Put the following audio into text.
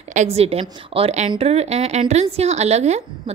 Exit है। और entrance यहाँ अलग है।